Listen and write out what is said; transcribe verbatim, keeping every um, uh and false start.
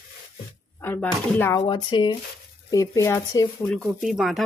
আর বাকি লাউ আছে, পেঁপে আছে, ফুলকপি, বাঁধা।